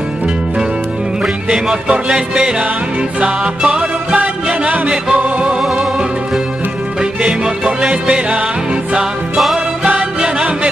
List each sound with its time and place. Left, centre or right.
1.7 s music: right
7.0 s music: right
9.8 s music: right